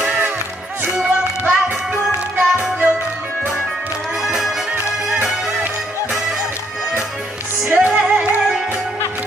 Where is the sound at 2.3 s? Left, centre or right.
Right.